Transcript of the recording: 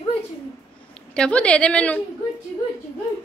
ٹفو، دے دے مینوں۔